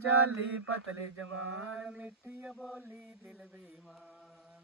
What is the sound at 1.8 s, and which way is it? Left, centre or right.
Mantra, right.